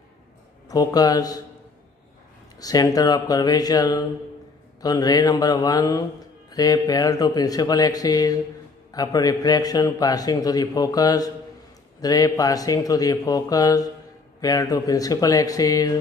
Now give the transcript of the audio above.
Focus, center of curvature. So ray number 1, ray parallel to principal axis, after refraction passing through the focus, the ray passing through the focus parallel to principal axis.